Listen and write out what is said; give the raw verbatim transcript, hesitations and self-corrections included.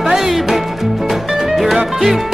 Baby, you're a cute.